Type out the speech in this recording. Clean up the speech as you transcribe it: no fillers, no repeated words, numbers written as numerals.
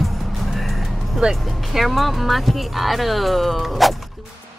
Look, caramel macchiato.